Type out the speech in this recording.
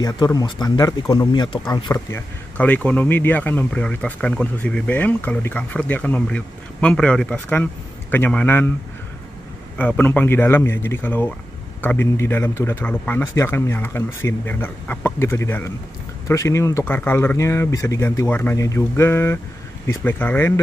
Diatur mau standar, ekonomi atau comfort ya. Kalau ekonomi dia akan memprioritaskan konsumsi BBM, kalau di comfort dia akan memprioritaskan kenyamanan penumpang di dalam ya. Jadi kalau kabin di dalam itu udah terlalu panas, dia akan menyalakan mesin biar nggak apek gitu di dalam. Terus ini untuk car colornya bisa diganti warnanya juga, display kalender.